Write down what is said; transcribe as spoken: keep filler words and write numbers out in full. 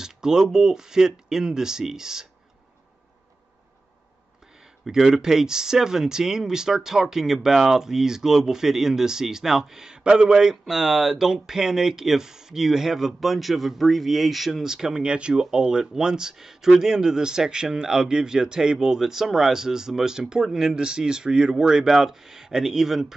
Global fit indices. We go to page seventeen, we start talking about these global fit indices. Now, by the way, uh, don't panic if you have a bunch of abbreviations coming at you all at once. Toward the end of this section, I'll give you a table that summarizes the most important indices for you to worry about and even